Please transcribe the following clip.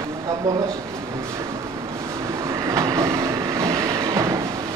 Tambah lah sikit.